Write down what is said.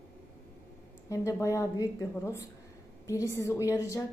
Hem de bayağı büyük bir horoz. Biri sizi uyaracak.